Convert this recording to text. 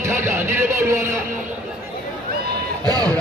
Taka ni dai ba ruwana.